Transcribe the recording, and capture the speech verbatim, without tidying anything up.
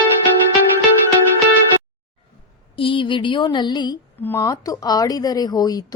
ಈ ವಿಡಿಯೋನಲ್ಲಿ ಮಾತು ಆಡಿದರೆ ಹೋಯಿತು.